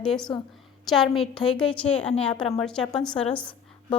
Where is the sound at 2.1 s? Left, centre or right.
Left.